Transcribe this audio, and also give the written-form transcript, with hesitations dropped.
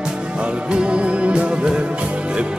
Alguna vez te